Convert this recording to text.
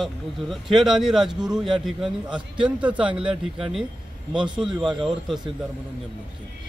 खेड आणि राजगुरू या ठिकाणी अत्यंत चांगल्या ठिकाणी महसूल विभागावर तहसीलदार म्हणून नेमणूक केली.